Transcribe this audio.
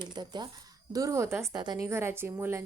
तर त्या दूर होत असतात आणि घराची, मुलांची.